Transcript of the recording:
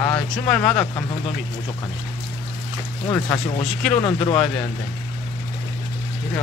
아, 주말마다 감성돔이 부족하네. 오늘 사실 50kg는 들어와야 되는데. 이래.